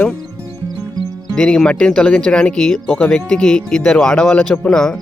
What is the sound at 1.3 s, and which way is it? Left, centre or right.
Speech, centre.